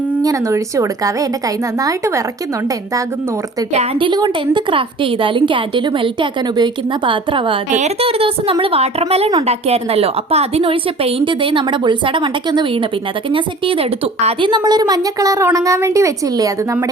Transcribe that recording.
ഇങ്ങനെ ഒന്ന് ഒഴിച്ചു കൊടുക്കാവേ. എന്റെ കൈ നന്നായിട്ട് വിറയ്ക്കുന്നുണ്ട്, എന്താകും ഓർത്തിട്ട്. ക്യാൻഡിൽ കൊണ്ട് എന്ത് ക്രാഫ്റ്റ് ചെയ്താലും ക്യാൻഡിൽ മെൽറ്റ് ആക്കാൻ ഉപയോഗിക്കുന്ന പാത്രമാണ്. നേരത്തെ ഒരു ദിവസം നമ്മൾ വാട്ടർമെലൺ ഉണ്ടാക്കിയായിരുന്നല്ലോ. അപ്പൊ അതിനൊഴിച്ച പെയിന്റ് ഇതേ നമ്മുടെ ബുൾസയുടെ മണ്ടയ്ക്കൊന്ന് വീണ്. പിന്നെ അതൊക്കെ ഞാൻ സെറ്റ് ചെയ്തെടുത്തു. ആദ്യം നമ്മളൊരു മഞ്ഞ കളർ ഉണങ്ങാൻ വേണ്ടി വെച്ചില്ലേ, അത് നമ്മുടെ